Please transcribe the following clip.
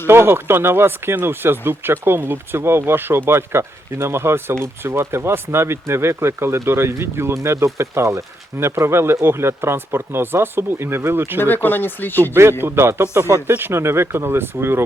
Того, хто на вас кинувся з дубчаком, лупцював вашого батька і намагався лупцювати вас, навіть не викликали до райвідділу, не допитали, не провели огляд транспортного засобу і не вилучили Не виконані слідчі дії. туби туди. Тобто фактично не виконали свою роботу.